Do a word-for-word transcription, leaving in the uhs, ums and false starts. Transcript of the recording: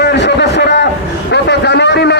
সদস্যরা গত জানুয়ারি মাসে।